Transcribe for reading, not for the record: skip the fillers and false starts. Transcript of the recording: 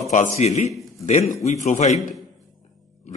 Partially, then we provide.